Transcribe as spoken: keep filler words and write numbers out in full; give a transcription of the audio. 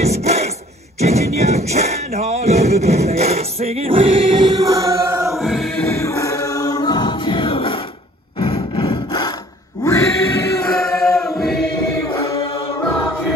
Disgrace, kicking your can all over the place, singing, We will, we will rock you. We will, we will rock you.